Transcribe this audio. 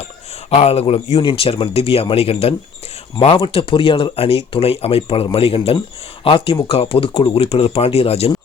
Alangulam union chairman Divya Manikandan, மாவட்ட பொறியாளர் அணி துணை அமைப்பாளர் மணிகண்டன், அதிமுக பொதுக்குழு உறுப்பினர் பாண்டியராஜன்.